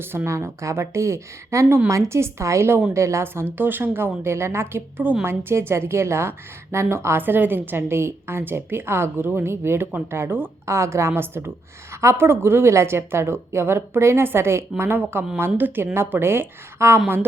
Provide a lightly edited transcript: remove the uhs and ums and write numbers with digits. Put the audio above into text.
చూస్తున్నాను. కాబట్టి నన్ను మంచి స్థాయిలో ఉండేలా, సంతోషంగా ఉండేలా, నాకు ఎప్పుడు మంచే జరిగేలా నన్ను ఆశీర్వదించండి అని చెప్పి ఆ గురువుని వేడుకుంటాడు ఆ గ్రామస్తుడు. అప్పుడు గురువు ఇలా చెప్తాడు, ఎవరెప్పుడైనా సరే మనం ఒక మందు తిన్నప్పుడే ఆ మందు.